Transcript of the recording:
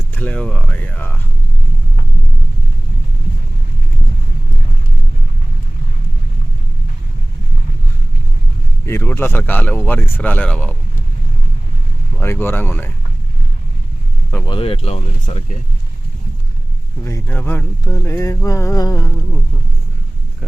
లేవు అయ్యా. ఈ రూట్లో అసలు కాలే ఎవ్వరు తీసుకురాలేరా బాబు, మరి ఘోరంగా ఉన్నాయి. అసలు బదులు ఎట్లా ఉంది సరికి వినబడుతలేవా.